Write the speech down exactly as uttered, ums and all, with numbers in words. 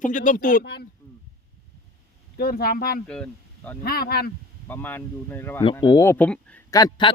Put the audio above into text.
ผมจะดมตูด เกินสามพัน เกินตอนนี้ ห้าพัน ประมาณอยู่ในระหว่างนั้น โอ้ผมการถ้า